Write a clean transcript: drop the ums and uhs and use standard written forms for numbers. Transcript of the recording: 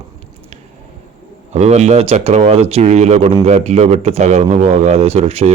അത് വല്ല ചക്രവാത ചുഴിയിലോ കൊടുങ്കാറ്റിലോ പെട്ട് തകർന്നു പോകാതെ.